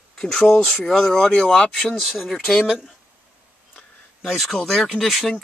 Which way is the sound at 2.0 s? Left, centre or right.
Centre.